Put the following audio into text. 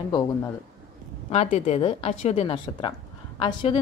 പോകുന്നത്. ആദ്യത്തേത് അശ്വതി നക്ഷത്രം. അശ്വതി.